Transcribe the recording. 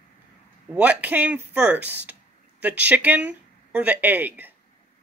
What came first, the chicken or the egg?